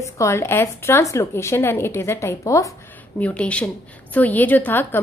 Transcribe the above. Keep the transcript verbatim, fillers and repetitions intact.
Called as translocation and it is a type of mutation. So ये जो था।